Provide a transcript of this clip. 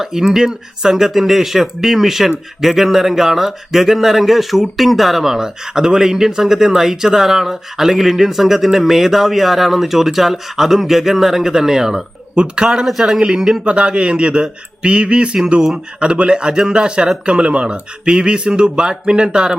Indian സംഘത്തിന്റെ chef D mission Gagan നരംഗാണ്. Gagan Narang shooting താരമാണ്. അതുപോലെ ഇന്ത്യൻ സംഘത്തെ നയിച്ചതാരാണ്, അല്ലെങ്കിൽ ഇന്ത്യൻ സംഘത്തിന്റെ മേധാവി ആരാണെന്ന് ചോദിച്ചാൽ അതും ഗഗൻ നരംഗ് തന്നെയാണ്. ഉദ്ഘാടന ചടങ്ങിൽ ഇന്ത്യൻ പതാക ഏന്തിയത് PV സിന്ധുവും അതുപോലെ Ajanta Sarath കമലുമാണ്. PV Sindhu badminton താരം.